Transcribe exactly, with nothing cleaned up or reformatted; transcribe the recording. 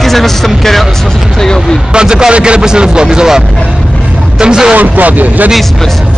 Se vocês também querem, se vocês conseguem ouvir. Pronto, a Cláudia quer aparecer no vlog, diz lá. Estamos aonde, Cláudia? Já disse, mas.